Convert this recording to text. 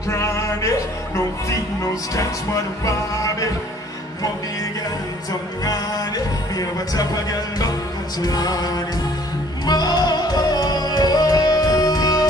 Granny, no teeth, no scratch, but a Bobby. More big girl, some granny. Me have a chop a girl, but catch you on it. More.